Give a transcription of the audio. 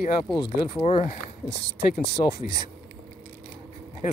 Apple is good for is taking selfies.